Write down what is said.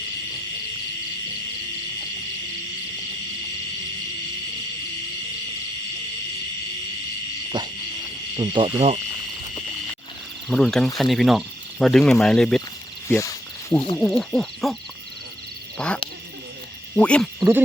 ไป ลุ้นต่อพี่น้อง มาลุ้นกันคันนี้พี่น้อง ว่าดึงใหม่ๆ เลยเบ็ดเปียก อู้ อู้ อู้ อู้ น้อง ปลา อู้ เอ็ม มาดูตัวนี้